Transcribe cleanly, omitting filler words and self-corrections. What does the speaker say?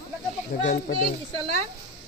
Daghan pa doon. Isa lang?